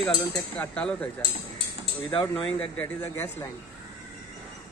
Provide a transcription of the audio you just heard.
घालून ते काडटालो थंयच्यान without knowing that that is a gas line.